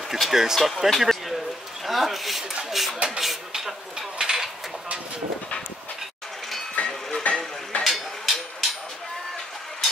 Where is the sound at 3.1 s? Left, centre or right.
Centre.